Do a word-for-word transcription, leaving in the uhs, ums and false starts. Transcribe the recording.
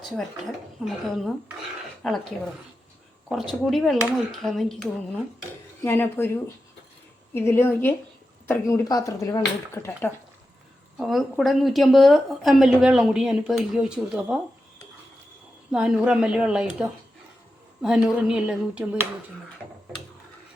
വരട്ടെ, നമുക്കൊന്ന് ഇളക്കി കൊടുക്കാം. കുറച്ചുകൂടി വെള്ളം ഒഴിക്കാമെന്ന് എനിക്ക് തോന്നുന്നു. ഞാനപ്പോൾ ഒരു ഇതിൽ നോക്കി ഇത്രയ്ക്കും കൂടി പാത്രത്തിൽ വെള്ളം എടുക്കട്ടെ കേട്ടോ. അപ്പോൾ കൂടെ നൂറ്റി അമ്പത് എം എൽ വെള്ളം കൂടി ഞാനിപ്പോൾ ഇതിലേക്ക് ഒഴിച്ച് കൊടുത്തു. അപ്പോൾ നാനൂറ് എം എൽ വെള്ളമായി കേട്ടോ. നാനൂറ് തന്നെയല്ല, നൂറ്റമ്പത് ഇരുന്നൂറ്റമ്പത്.